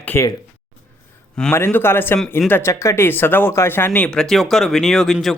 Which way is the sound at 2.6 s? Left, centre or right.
Left.